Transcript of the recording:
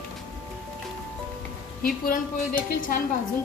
ही पुरणपोळी देखील छान भाजून.